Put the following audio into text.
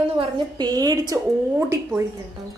എന്ന് പറഞ്ഞ് പേടിച്ച് ഓടിപ്പോയിരിക്കണം കേട്ടോ.